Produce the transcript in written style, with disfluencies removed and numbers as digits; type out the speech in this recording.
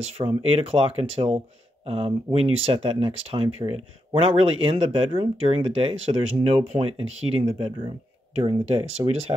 From 8 o'clock until when you set that next time period. We're not really in the bedroom during the day, so there's no point in heating the bedroom during the day. So we just have